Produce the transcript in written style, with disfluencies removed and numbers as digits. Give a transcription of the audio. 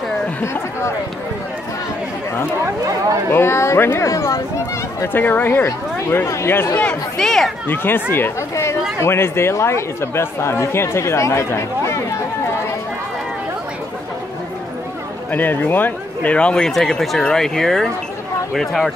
Huh? Well, right here. We're taking it right here. You guys can't see it. You can't see it. Okay. When it's daylight, it's the best time. You can't take it at nighttime. And then if you want, later on we can take a picture right here with the tower.